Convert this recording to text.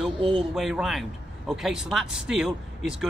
Go all the way around. Okay, so that steel is going